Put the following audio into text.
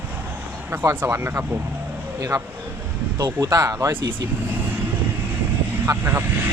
นครสวรรค์นะครับผมนี่ครับ โตคูต้า140พัดนะครับ